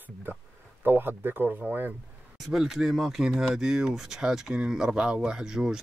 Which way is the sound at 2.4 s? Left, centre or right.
Centre.